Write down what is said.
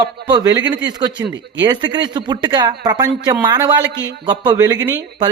గొప్ప వెలుగుని తీసుకొచ్చింది. యేసుక్రీస్తు పుట్టుక ప్రపంచ మానవాళికి గొప్ప వెలుగుని,